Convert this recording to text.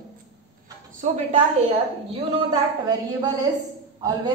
So beta, here you know that variable is always